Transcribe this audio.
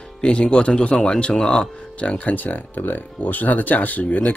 变形过程就算完成了啊，这样看起来对不对？我是它的驾驶员的。